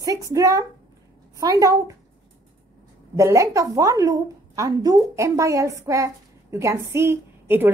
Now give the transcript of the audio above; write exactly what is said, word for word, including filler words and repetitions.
six gram. Find out the length of one loop and do M by L square. You can see it will